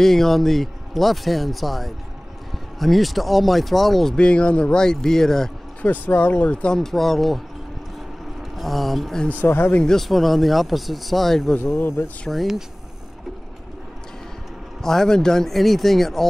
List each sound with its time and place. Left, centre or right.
0.0 s speech: centre
5.9 s speech: centre
9.4 s speech: left
9.8 s speech: centre
11.6 s speech: left
12.3 s speech: centre
14.8 s speech: centre